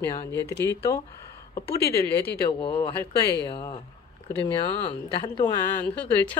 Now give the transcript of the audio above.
얘들이 또 뿌리를 내리려고 할 거예요. 그러면 한동안 흙을